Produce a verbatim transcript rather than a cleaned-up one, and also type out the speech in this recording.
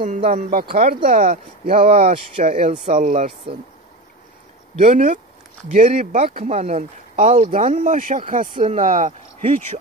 Bakar da yavaşça el sallarsın. Dönüp geri bakmanın aldanma şakasına hiç.